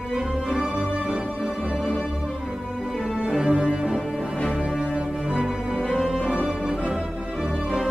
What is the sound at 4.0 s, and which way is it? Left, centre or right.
Music, centre.